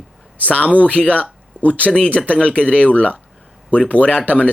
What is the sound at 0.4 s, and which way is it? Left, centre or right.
Speech, left.